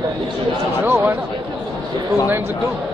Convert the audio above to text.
Sure, why not? Cool names are cool.